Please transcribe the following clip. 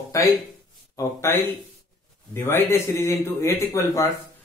Octile divide a series into 8 equal parts.